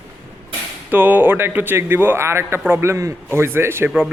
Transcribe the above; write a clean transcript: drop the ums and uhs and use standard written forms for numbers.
তো ওটা একটু চেক দিব। আর একটা প্রবলেম হয়েছে, সেই প্রবলেম।